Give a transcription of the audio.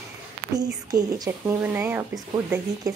Piece के ये चटनी बनाएं। आप इसको दही के